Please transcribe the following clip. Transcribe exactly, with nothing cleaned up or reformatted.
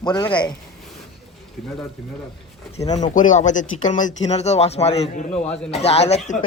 बोलायला काय? थिनर नको रे बाबा, त्या चिकन मध्ये थिनरचा वास मारेल. पूर्ण वास येणार. त्या आला ते.